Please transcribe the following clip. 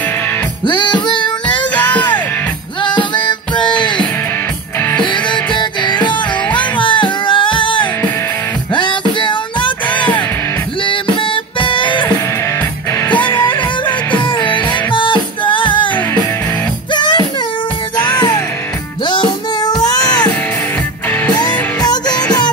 Living easy, loving free. Season ticket on a one-way ride. Ask you nothing, leave me be. Taking everything in my stride. Tell me reason, tell me right. Ain't nothing.